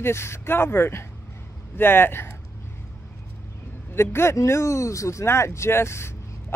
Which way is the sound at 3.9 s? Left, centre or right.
Left.